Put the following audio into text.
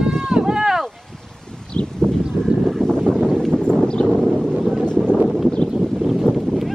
Whoa!